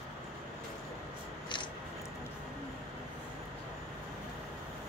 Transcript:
(no speech)